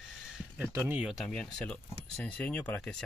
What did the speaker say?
El tornillo también se lo enseño para que se